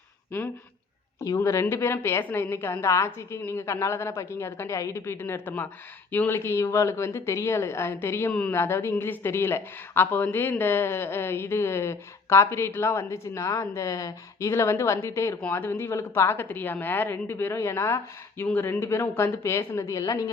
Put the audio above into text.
ம். இவங்க 2 பேரும் பேசின இன்னைக்கு அந்த ஆட்சிக்கு நீங்கள் கண்ணால் தானே பார்க்கீங்க. அதுக்காண்டி ஐடி போயிட்டுன்னு அர்த்தமா? இவளுக்கு வந்து தெரியலை, தெரியும், அதாவது இங்கிலீஷ் தெரியலை. அப்போ வந்து இந்த இது காப்பிரைட்லாம் வந்துச்சுன்னா அந்த இதில் வந்து வந்துகிட்டே இருக்கும். அது வந்து இவளுக்கு பார்க்க தெரியாமல் 2 பேரும், ஏன்னா இவங்க 2 பேரும் உட்காந்து பேசுனது எல்லாம் நீங்கள்.